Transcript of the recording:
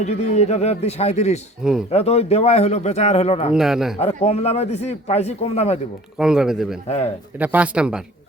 যদি এটা রেট দিই 37, এটা তো ওই দেওয়াই হলো, বেচার হলো না। না না। আরে কম দামে দিছি, পাইছি, কম দামে দিব। কম দামে দেবেন। হ্যাঁ। এটা 5 নাম্বার।